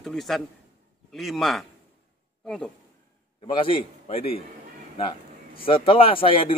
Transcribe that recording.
Tulisan 5. Tolong tuh. Terima kasih, Pak Edi. Nah, setelah saya di